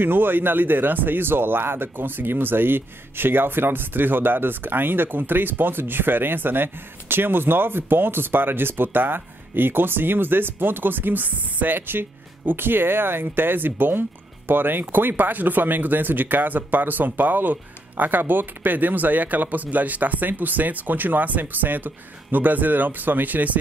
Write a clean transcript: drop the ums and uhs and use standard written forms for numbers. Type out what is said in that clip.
Continua aí na liderança isolada, conseguimos aí chegar ao final dessas três rodadas ainda com 3 pontos de diferença, né? Tínhamos 9 pontos para disputar e conseguimos, desse ponto, conseguimos 7, o que é em tese bom, porém com o empate do Flamengo dentro de casa para o São Paulo, acabou que perdemos aí aquela possibilidade de estar 100%, continuar 100% no Brasileirão, principalmente nesse